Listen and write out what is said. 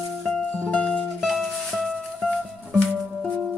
(no speech)